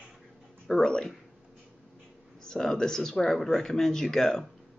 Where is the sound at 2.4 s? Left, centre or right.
Centre.